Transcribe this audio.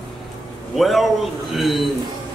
Well,